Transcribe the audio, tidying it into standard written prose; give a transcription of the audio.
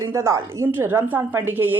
தெரிந்ததால் இன்று ரம்ஜான் பண்டிகையை.